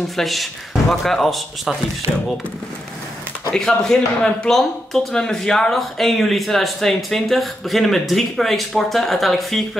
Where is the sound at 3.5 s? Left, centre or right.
Centre.